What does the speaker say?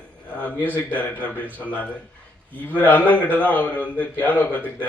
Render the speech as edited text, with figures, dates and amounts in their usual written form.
Music director அப்படின்னு சொன்னார். இவர் அண்ணங்கிட்ட தான் அவர் வந்து பியானோ கற்றுக்கிட்டார்.